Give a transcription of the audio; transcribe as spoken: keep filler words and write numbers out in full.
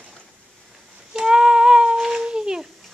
Yay!